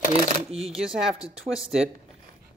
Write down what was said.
is you just have to twist it.